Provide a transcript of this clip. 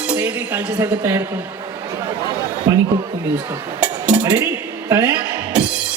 सह्याद्री कालच्यासारखं तयार कर. पाणी खूप कमी यूज कर. रेडी? तळ्या.